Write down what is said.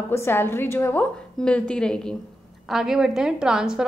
आपको सैलरी जो है वो मिलती रहेगी। आगे बढ़ते हैं ट्रांसफ़र।